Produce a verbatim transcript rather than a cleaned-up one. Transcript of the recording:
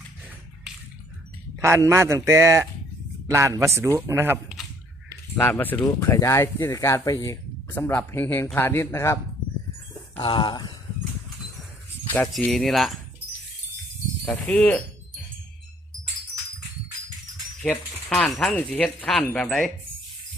ผ่านมาตั้งแต่ ร้านวัสดุนะครับ ร้านวัสดุขยายกิจการไปอีกสำหรับเฮงเฮงพาณิชย์นะครับ อ่า กะจีนี่ละ ก็คือ เฮ็ดห้านทั้งหนึ่งสิเฮ็ดห้านแบบไหน